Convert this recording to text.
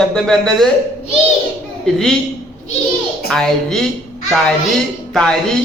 ശബ്ദം വരേണ്ടത് രി, അരി, തരി, തരി.